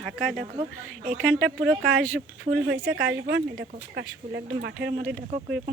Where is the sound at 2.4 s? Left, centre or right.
Right.